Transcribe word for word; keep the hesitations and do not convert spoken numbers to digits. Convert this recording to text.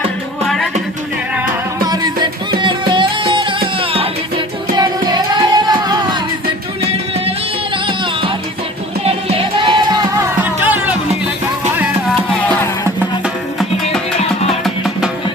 మర్రి చెట్టు నేడు లేదాయరా. మర్రి చెట్టు నేడు లేదాయరా. సర్కారులకు నీడ కరువాయరా.